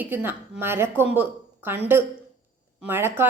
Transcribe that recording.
ഇരിക്കുന്ന മരക്കൊമ്പ് കണ്ട് മഴക്കാലം.